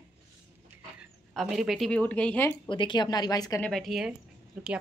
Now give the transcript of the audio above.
अब मेरी बेटी भी उठ गई है, वो देखिए अपना रिवाइज करने बैठी है। रुकिए।